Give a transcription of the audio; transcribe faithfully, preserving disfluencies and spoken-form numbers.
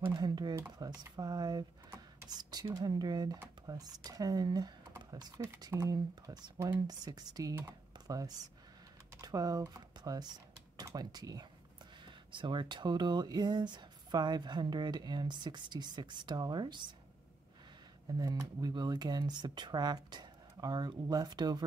one hundred plus five plus two hundred plus ten plus fifteen plus one sixty plus twelve plus twenty. So our total is five hundred sixty-six dollars. And then we will again subtract our leftover.